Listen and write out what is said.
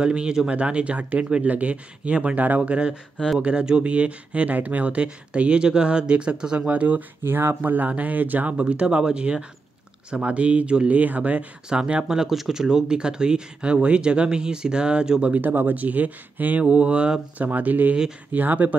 में ये जो मैदान है जहाँ टेंट वेंट लगे है, यहाँ भंडारा वगैरह वगैरह जो भी है नाइट में होते। तो ये जगह देख सकते हो संगवारी हो, यहाँ आप मन ला आना है जहाँ बबीता बाबा जी है समाधि जो ले हवय। सामने आप मन ला कुछ कुछ लोग दिखत होही, वही जगह में ही सीधा जो बबीता बाबा जी है वो ह समाधि ले है। यहाँ पे।